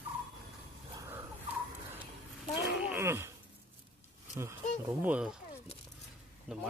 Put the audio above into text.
ரொம்ப இந்த.